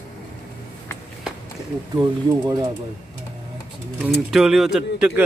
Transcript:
Dolio kono apa? Wong dolio cedek.